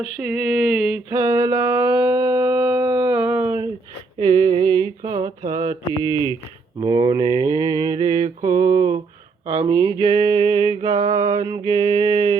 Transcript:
হাসি খেলায়। এই কথাটি মনে রেখো, আমি যে গান গেয়ে।